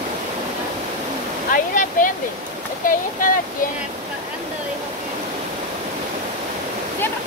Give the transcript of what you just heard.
Ahí depende. Es que ahí es cada quien. Siempre.